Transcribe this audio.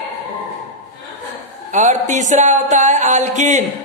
और तीसरा होता है अल्कीन।